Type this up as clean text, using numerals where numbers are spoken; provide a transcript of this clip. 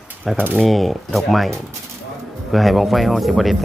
นะครับ มีดอกไม้ เพื่อให้บั้งไฟเฮาสิบ่ได้